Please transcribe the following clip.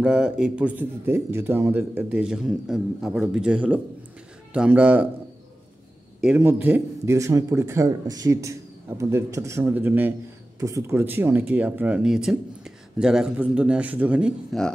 আমরা এই পরিস্থিতিতে যেহেতু আমাদের দেশ যখন আবারও বিজয় হলো, তো আমরা এর মধ্যে দ্বিতীয় সাময়িক পরীক্ষার শিট আপনাদের ছোট সময়দের জন্য প্রস্তুত করেছি। অনেকেই আপনারা নিয়েছেন, যারা এখন পর্যন্ত নেওয়ার সুযোগ হয়নি।